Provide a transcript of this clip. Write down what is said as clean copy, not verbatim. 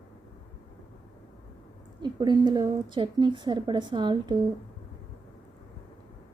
ఇప్పుడు ఇందులో చట్నీకి సరిపడా సాల్టు.